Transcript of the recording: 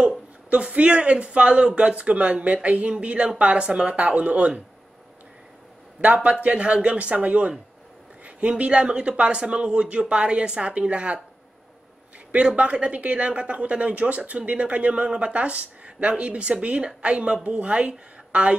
To fear and follow God's commandment ay hindi lang para sa mga tao noon. Dapat yan hanggang sa ngayon. Hindi lamang ito para sa mga Hudyo, para yan sa ating lahat. Pero bakit natin kailangan katakutan ng Diyos at sundin ang kanyang mga batas na ang ibig sabihin ay mabuhay ayon